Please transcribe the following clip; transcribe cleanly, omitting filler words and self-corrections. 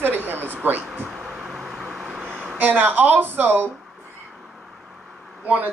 Consider him as great. And I also want to